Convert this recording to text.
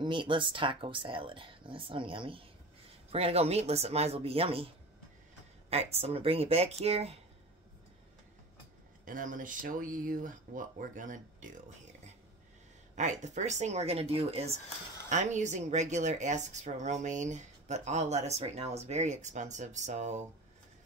Meatless taco salad. Doesn't that sound yummy? If we're going to go meatless, it might as well be yummy. All right, so I'm going to bring you back here, and I'm going to show you what we're going to do here. All right, the first thing we're going to do is I'm using regular Asks for Romaine, but all lettuce right now is very expensive, so